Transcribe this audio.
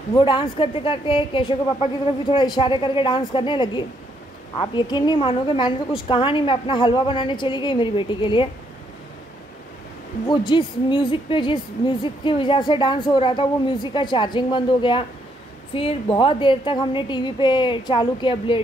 वो डांस करते करते केशव के पापा की तरफ भी थोड़ा इशारे करके डांस करने लगी। आप यकीन नहीं मानोगे, मैंने तो कुछ कहा नहीं, मैं अपना हलवा बनाने चली गई मेरी बेटी के लिए। वो जिस म्यूज़िक की वजह से डांस हो रहा था, वो म्यूज़िक का चार्जिंग बंद हो गया। फिर बहुत देर तक हमने टीवी पे चालू किया।